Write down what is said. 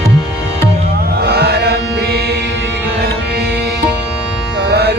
प्रारंभी विनंती.